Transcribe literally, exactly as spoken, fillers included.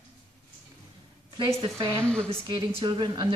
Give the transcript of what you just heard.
Place the fan with the skating children on the.